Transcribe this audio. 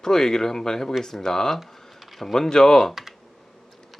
프로 얘기를 한번 해보겠습니다. 자, 먼저.